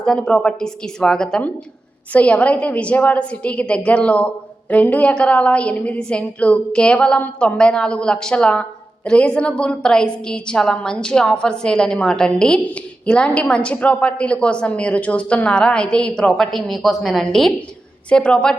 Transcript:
రాజధాని ప్రాపర్టీస్కి స్వాగతం. సో ఎవరైతే విజయవాడ సిటీకి దగ్గరలో 2 ఎకరాల 8 సెంట్లు కేవలం 94 లక్షల రీజనబుల్ ప్రైస్కి చాలా మంచి ఆఫర్ సేల్ అనమాట అండి. ఇలాంటి మంచి ప్రాపర్టీల కోసం మీరు చూస్తున్నారా? అయితే ఈ ప్రాపర్టీ మీకోసమేనండి. సో ఈ ప్రాపర్టీ.